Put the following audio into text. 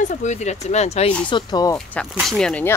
그래서 보여드렸지만 저희 미소토, 자, 보시면은요.